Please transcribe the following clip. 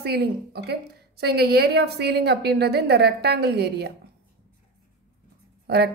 Ceiling. Okay, so இங்கே area of ceiling அப்படின்றது இந்த ரெக்டாங்கிள் ஏரியா.